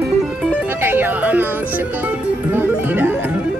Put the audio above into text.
Okay, y'all, I'm on Chica Bonita.